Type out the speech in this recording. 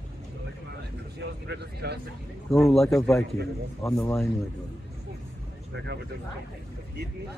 Go like a Viking on the Rhine River.